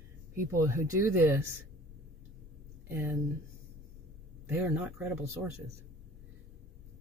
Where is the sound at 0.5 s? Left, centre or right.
Centre.